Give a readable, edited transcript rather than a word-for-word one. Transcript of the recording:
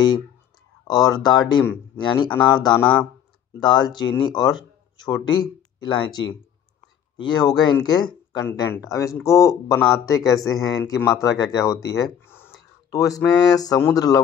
और दाडिम यानी अनारदाना, दालचीनी और छोटी इलायची। ये हो गए इनके कंटेंट। अब इनको बनाते कैसे हैं, इनकी मात्रा क्या क्या होती है, तो इसमें समुद्र।